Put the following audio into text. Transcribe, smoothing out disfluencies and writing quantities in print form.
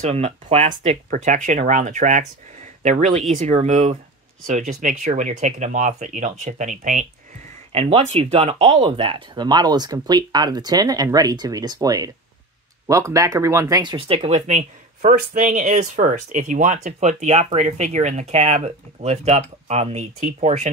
Some plastic protection around the tracks. They're really easy to remove, so just make sure when you're taking them off that you don't chip any paint. And once you've done all of that, the model is complete out of the tin and ready to be displayed. Welcome back, everyone. Thanks for sticking with me. First thing is first. If you want to put the operator figure in the cab, lift up on the T portion.